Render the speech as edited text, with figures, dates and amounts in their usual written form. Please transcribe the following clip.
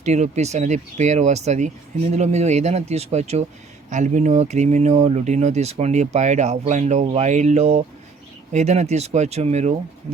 Rupees అనేది పేరు వస్తుంది. ఇందులో మీరు ఏదైనా తీసుకోవచ్చు. అల్బినో, క్రీమినో, లుటినో తీసుకోండి. పైడ్ ఆఫ్లైన్లో, వైల్డ్లో ఏదైనా తీసుకోవచ్చు మీరు.